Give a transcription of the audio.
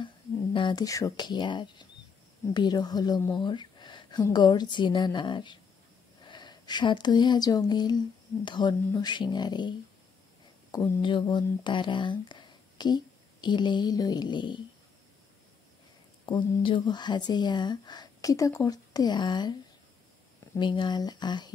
নাদে সখী আর, বিরহলো মোর গর জিনা নার। সাতয়া জঙিল ধন্য সিঙারেই, কুঞ্জবন তারাং কি ইলেই লইলেই। কুঞ্জগ হাজেয়া কিতা করতে আর, মিঙাল আহিল।